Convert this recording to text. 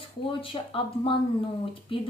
Хоче обмануть.